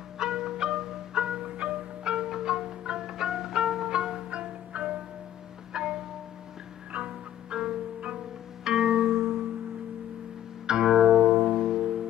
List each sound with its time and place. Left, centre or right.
0.2 s music: centre
6.9 s music: right
7.5 s music: right
9.1 s music: right
10.7 s music: centre